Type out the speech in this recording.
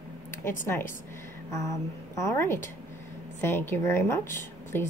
It's nice. All right. Thank you very much. Please.